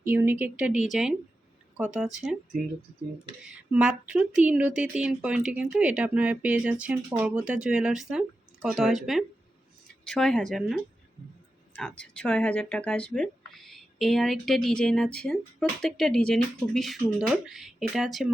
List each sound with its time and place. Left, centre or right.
0.0 s speech: centre
3.4 s speech: centre
11.8 s speech: centre